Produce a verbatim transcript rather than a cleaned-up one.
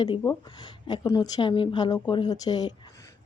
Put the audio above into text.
দিব। এখন হচ্ছে আমি ভালো করে হচ্ছে।